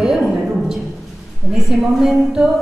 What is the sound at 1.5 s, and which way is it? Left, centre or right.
Speech, centre.